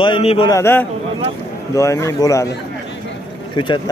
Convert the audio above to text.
Doimiy bo'ladi, doimiy bo'ladi. Ko'chatlar.